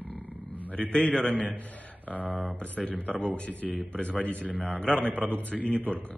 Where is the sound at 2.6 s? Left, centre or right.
Left.